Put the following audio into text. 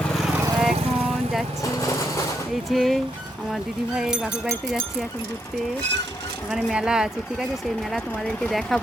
আমরা এখন যাচ্ছি, এই যে আমার দিদিভাইয়ের বাপের বাড়িতে যাচ্ছি এখন ঘুরতে। ওখানে মেলা আছে, ঠিক আছে, সেই মেলা তোমাদেরকে দেখাবো।